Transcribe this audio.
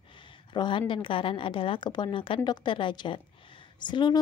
Rohan dan Karan adalah keponakan Dr. Rajat. Seluruh